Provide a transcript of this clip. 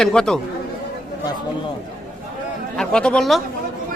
কত? আর কত বললো?